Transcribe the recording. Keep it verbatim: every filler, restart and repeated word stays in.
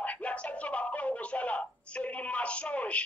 Lakisa biso baaccord bosala. C'est du mensonge.